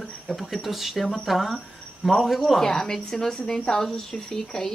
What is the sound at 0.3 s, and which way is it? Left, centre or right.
Speech, centre.